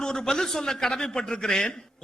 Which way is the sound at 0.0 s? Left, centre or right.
Left.